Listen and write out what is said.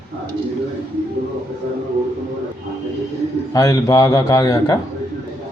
Oil బాగా కాగాక.